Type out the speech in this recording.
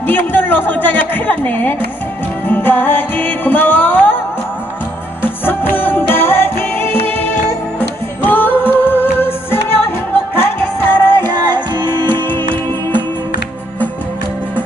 네 용돈을 넣어서 어쩌냐. 큰일 났네. 소풍가기 고마워. 소풍가기 웃으며 행복하게 살아야지.